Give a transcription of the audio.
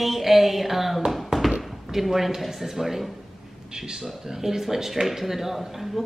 A good morning kiss this morning. She slept in. He just went straight to the dog. I will.